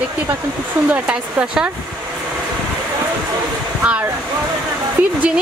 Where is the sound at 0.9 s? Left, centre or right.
Centre.